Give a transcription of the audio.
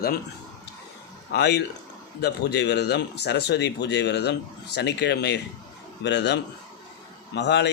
ஆயுத பூஜை விரதம், சரஸ்வதி பூஜை விரதம், சனிக்கிழமை விரதம், மகாலய.